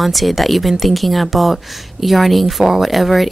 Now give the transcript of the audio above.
Wanted, that you've been thinking about, yearning for, whatever it